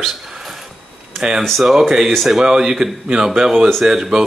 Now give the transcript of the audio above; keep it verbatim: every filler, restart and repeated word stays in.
And so, okay, you say, well, you could, you know, bevel this edge both.